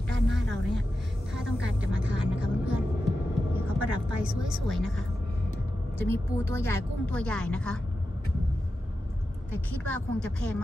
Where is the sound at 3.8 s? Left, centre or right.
Right.